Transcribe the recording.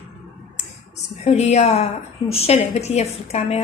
سمحوا لي المشه لعبت ليا في الكاميرا.